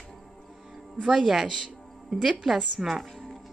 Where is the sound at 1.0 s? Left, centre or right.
Right.